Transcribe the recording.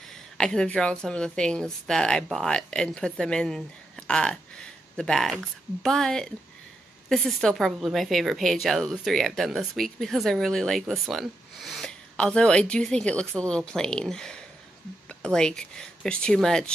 I could have drawn some of the things that I bought and put them in the bags, but this is still probably my favorite page out of the three I've done this week because I really like this one. Although I do think it looks a little plain. Like, there's too much.